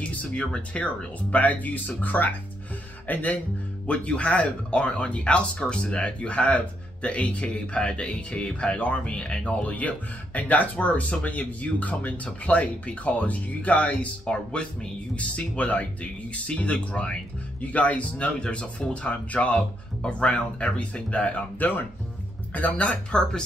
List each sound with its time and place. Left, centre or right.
0.0 s speech: left